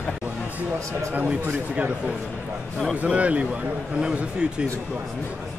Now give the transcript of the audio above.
And we put it together for them. And it was an early one, and there was a few teething problems.